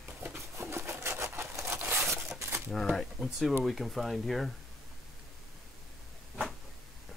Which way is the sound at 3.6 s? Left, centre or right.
Centre.